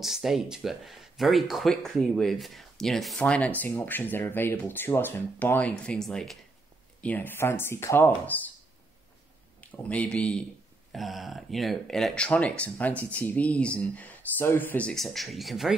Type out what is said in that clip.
State, but very quickly with, you know, financing options that are available to us when buying things like, you know, fancy cars, or maybe, you know, electronics and fancy TVs and sofas, etc. You can very